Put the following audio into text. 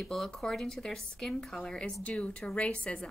People according to their skin color is due to racism.